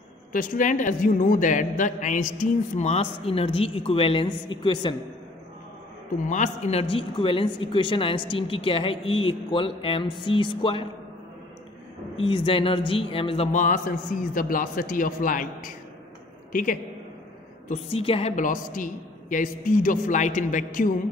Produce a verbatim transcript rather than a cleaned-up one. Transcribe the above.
तो student, as you know that the Einstein's mass energy equivalence equation, तो mass energy equivalence equation Einstein की क्या है? E equal m c square. E is the energy, m is the mass and c is the velocity of light. ठीक है, तो c क्या है? Velocity या speed of light in vacuum.